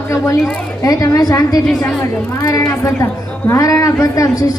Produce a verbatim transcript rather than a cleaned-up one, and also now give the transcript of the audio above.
બોલીશ એ તમે શાંતિથી સાંભળજો. મહારાણા પ્રતાપ. મહારાણા પ્રતાપ.